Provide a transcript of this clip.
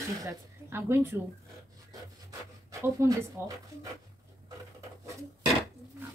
Is that I'm going to open this up.